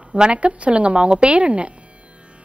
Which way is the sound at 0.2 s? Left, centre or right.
Right.